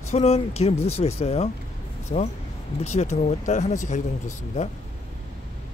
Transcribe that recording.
손은 기름 묻을 수가 있어요. 그래서 물티슈 같은 거 하나씩 가지고 다니면 좋습니다.